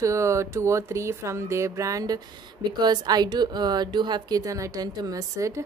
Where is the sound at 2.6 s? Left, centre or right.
Right.